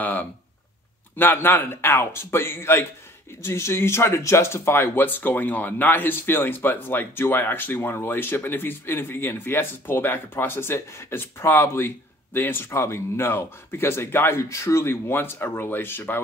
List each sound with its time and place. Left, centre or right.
0.0 s speech: left